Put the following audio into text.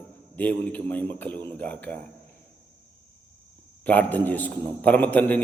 దేవునికి మహిమ కలుగును గాక. ప్రార్థన చేసుకుందాం. పరమ తండ్రి.